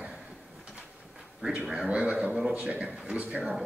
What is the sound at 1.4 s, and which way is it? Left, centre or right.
A man's voice, centre.